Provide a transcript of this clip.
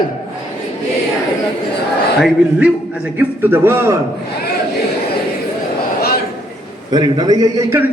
I will live as a gift to the world. Very good. ఇక్కడ.